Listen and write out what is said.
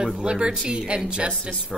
With liberty and justice for